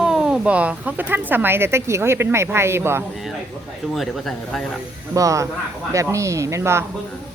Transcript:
บ่เขาก็ทันสมัยแต่ตะกี้เขาเฮ็ดเป็นไม้ไผ่บ่ แม่นซุมื้อเดี๋ยวก็ใส่ไม้ไผ่แล้ว บ่แบบนี้แม่นบ่